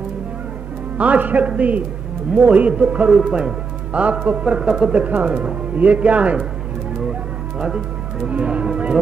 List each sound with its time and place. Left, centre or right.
0.9 s speech: right
7.6 s speech: centre